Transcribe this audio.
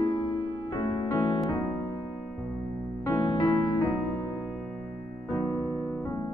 (no speech)